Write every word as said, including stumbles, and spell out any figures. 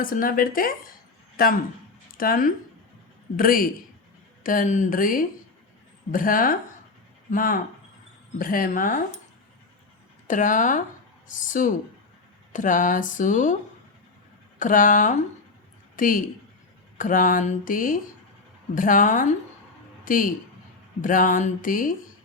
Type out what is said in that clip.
సున్నా పెడితే తం, తన్ డ్రి తండ్రి, భ్రమ భ్రమ, త్రాసు త్రాసు, క్రాంతి క్రాంతి, భ్రాంతి భ్రాంతి.